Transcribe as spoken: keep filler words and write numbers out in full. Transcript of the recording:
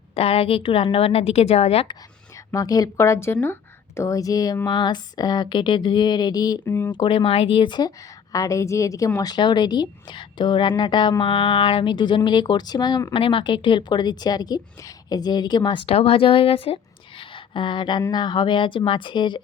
তার আগে একটু রান্নাবান্নার দিকে যাওয়া যাক মাকে হেল্প করার জন্য। তো ওই যে মাছ কেটে ধুয়ে রেডি করে মাই দিয়েছে, আর এই যে এদিকে মশলাও রেডি। তো রান্নাটা মা আর আমি দুজন মিলেই করছি, মানে মাকে একটু হেল্প করে দিচ্ছি আর কি। এই যে এদিকে মাছটাও ভাজা হয়ে গেছে। রান্না হবে আজ মাছের।